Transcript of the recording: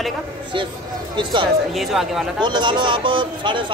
का सेब किसका? ये जो आगे वाला था वो लगा लो आप।